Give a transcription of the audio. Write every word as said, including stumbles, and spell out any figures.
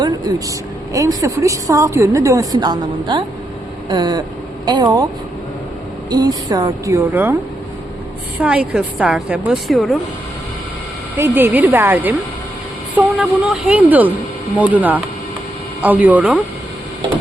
Üç. M sıfır üç saat yönüne dönsün anlamında. Ee, E O P insert diyorum. Cycle start'a basıyorum ve devir verdim. Sonra bunu handle moduna alıyorum.